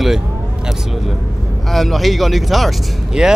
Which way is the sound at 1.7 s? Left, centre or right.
Centre.